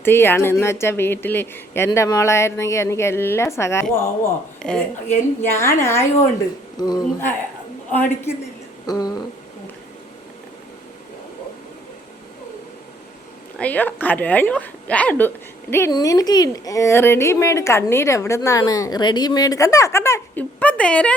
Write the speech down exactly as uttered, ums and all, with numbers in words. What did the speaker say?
ആണ് എന്ന് വെച്ചാൽ വീട്ടിൽ എന്റെ മോളായിരുന്നെങ്കിൽ എനിക്ക് എല്ലാ സഹായം. ഓ ഓ എൻ- ഞാനായോണ്ട് അടിക്കുന്നില്ല. ഉം. അയ്യോ, കരഞ്ഞു. ആ, ഡു- ഡി, നിനക്ക് ഈ റെഡിമെയ്ഡ് കണ്ണീര് എവിടെ നിന്നാണ്? റെഡിമെയ്ഡ് കണ്ടാ കണ്ടാ ഇപ്പം നേരെ.